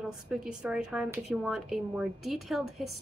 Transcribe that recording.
Little spooky story time. If you want a more detailed history